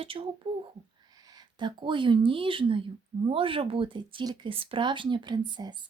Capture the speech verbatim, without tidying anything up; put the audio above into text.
Пуху. Такою ніжною може бути тільки справжня принцеса.